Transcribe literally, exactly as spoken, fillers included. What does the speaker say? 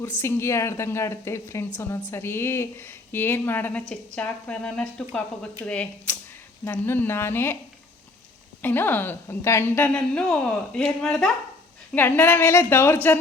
ಉರ್ಸಿಂಗಿ ಆಡ್ದಂಗೆ ಆಡುತ್ತೆ friends ಒಂದೊಂದು ಸರಿ. ಏನು ಮಾಡೋಣ, ಚೆಚ್ಚಾಕ್ಬಾರನ್ನಷ್ಟು ಕೋಪ ಬರ್ತದೆ. ನನ್ನ ನಾನೇ ಏನೋ ಗಂಡನನ್ನು ಏನು ಮಾಡ್ದ, ಗಂಡನ ಮೇಲೆ ದೌರ್ಜನ್ಯ.